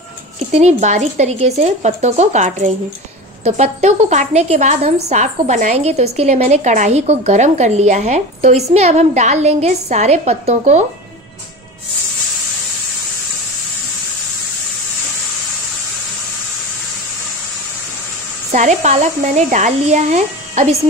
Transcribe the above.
कितनी बारीक तरीके से पत्तों को काट रही हूँ। तो पत्तों को काटने के बाद हम साग को बनाएंगे। तो इसके लिए मैंने कढ़ाई को गरम कर लिया है। तो इसमें अब हम डाल लेंगे सारे पत्तों को। सारे पालक मैंने डाल लिया है। अब इसमें